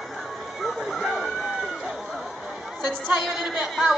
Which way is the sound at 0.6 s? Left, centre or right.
Centre.